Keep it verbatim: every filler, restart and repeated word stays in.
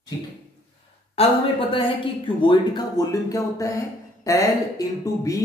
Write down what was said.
ठीक है, अब हमें पता है कि क्यूबॉइड का वॉल्यूम क्या होता है, L into B.